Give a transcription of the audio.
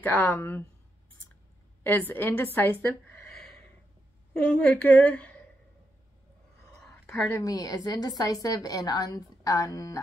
Is indecisive. Oh my God. Pardon me. Is indecisive and